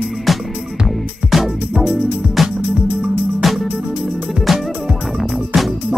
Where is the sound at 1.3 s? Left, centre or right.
Centre.